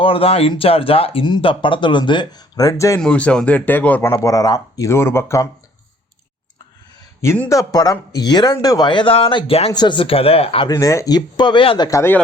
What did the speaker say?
அவர் தான் இன்சார்ஜாக இந்த படத்தில் வந்து ரெட் ஜெயண்ட் மூவிஸை வந்து டேக் ஓவர் பண்ண போகிறாராம். இது ஒரு பக்கம். இந்த படம் இரண்டு வயதான கேங்ஸ்டர்ஸ் கதை அப்படின்னு இப்போவே அந்த கதைகளை.